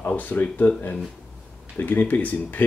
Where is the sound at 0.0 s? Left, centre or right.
Left.